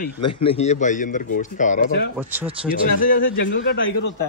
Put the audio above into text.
नहीं नहीं, ये भाई अंदर गोश्त खा रहा था। अच्छा। ये तो ऐसे जैसे जंगल का टाइगर होता है।